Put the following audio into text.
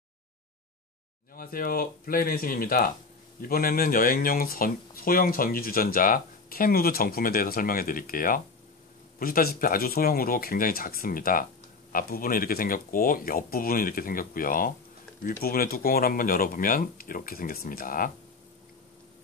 안녕하세요, 플레이랜싱입니다. 이번에는 여행용 소형 전기주전자 켄우드 정품에 대해서 설명해 드릴게요. 보시다시피 아주 소형으로 굉장히 작습니다. 앞부분은 이렇게 생겼고 옆부분은 이렇게 생겼고요. 윗부분의 뚜껑을 한번 열어보면 이렇게 생겼습니다.